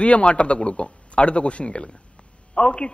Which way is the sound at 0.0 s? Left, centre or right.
Left.